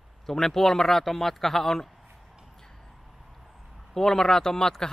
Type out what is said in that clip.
Tuommoinen puolimaraton matkahan.